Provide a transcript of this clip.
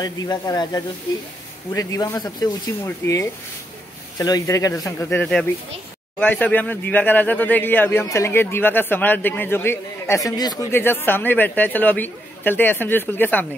दीवा का राजा जो कि पूरे दीवा में सबसे ऊंची मूर्ति है। चलो इधर का दर्शन करते रहते हैं अभी। गाइस अभी हमने दीवा का राजा तो देख लिया, अभी हम चलेंगे दीवा का सम्राट देखने जो कि SMG school के जस्ट सामने बैठता है। चलो अभी चलते हैं SMG school के सामने।